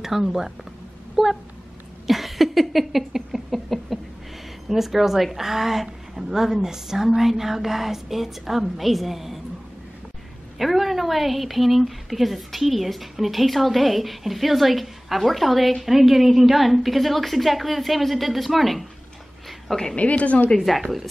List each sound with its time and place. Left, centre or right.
0.0 s a woman's voice: centre
1.1 s a sound: centre
4.6 s a woman's voice: centre
10.6 s a woman's voice: centre
20.0 s a woman's voice: left
20.5 s a woman's voice: centre